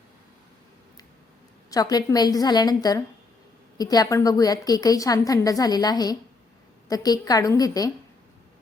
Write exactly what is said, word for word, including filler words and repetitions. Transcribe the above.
Chocolate melt झाल्यानंतर इथे आपण बघूयात, केकही छान थंड झालेला आहे. तर केक काढून घेते.